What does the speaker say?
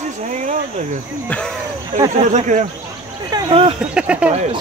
Just hanging out like this. Look at him.